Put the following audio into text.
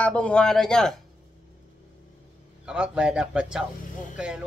Bông hoa đây nhá. Các bác về đặt vào chậu cũng ok luôn.